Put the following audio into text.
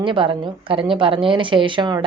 പറഞ്ഞു. കരഞ്ഞ് പറഞ്ഞതിന് ശേഷം അവിടെ.